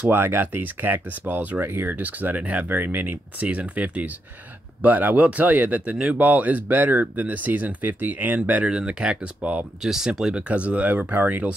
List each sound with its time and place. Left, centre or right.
0.0 s speech: right
9.8 s speech: centre; by 11.5 s right